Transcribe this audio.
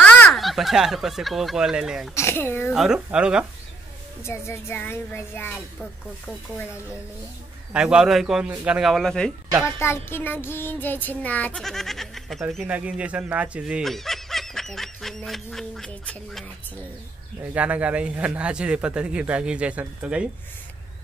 बाजार पर से कोको कोला ले ले आई। और गा। जा जा जाई बाजार पर कोको कोला ले ले आई। एगो और है, कौन गाना गावला सही? पतल की नगीन जैसे नाच रे। पतल की नागिन जैसा नाच रे। पतल की नगीन जैसे नाच रे। गाना गा रही है, नाच रे पतल की नागिन जैसा, तो गाइए।